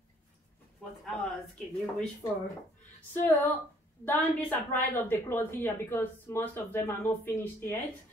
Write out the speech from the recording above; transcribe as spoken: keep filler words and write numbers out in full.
What else can you wish for? So don't be surprised of the clothes here because most of them are not finished yet.